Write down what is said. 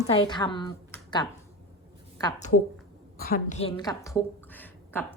ใจทำกับทุกคอนเทนต์กับ